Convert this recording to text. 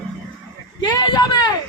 কে যাবে?